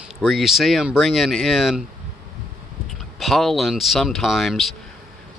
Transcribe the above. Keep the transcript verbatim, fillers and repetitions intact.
Where you see them bringing in pollen sometimes.